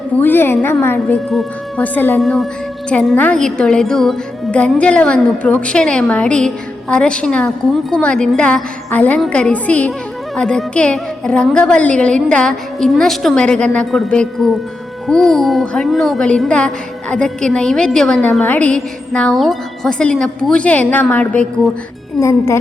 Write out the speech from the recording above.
ಪೂಜೆಯನ್ನು ಮಾಡಬೇಕು. ಹೊಸಲನ್ನು ಚೆನ್ನಾಗಿ ತೊಳೆದು ಗಂಜಲವನ್ನು ಪ್ರೋಕ್ಷಣೆ ಮಾಡಿ ಅರಶಿನ ಕುಂಕುಮದಿಂದ ಅಲಂಕರಿಸಿ ಅದಕ್ಕೆ ರಂಗವಲ್ಲಿಗಳಿಂದ ಇನ್ನಷ್ಟು ಮೆರುಗನ್ನು ಕೊಡಬೇಕು. ಹೂವು ಹಣ್ಣುಗಳಿಂದ ಅದಕ್ಕೆ ನೈವೇದ್ಯವನ್ನು ಮಾಡಿ ನಾವು ಹೊಸಲಿನ ಪೂಜೆಯನ್ನು ಮಾಡಬೇಕು. ನಂತರ.